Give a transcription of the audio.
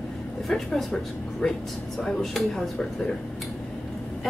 The French press works great, so I will show you how this works later.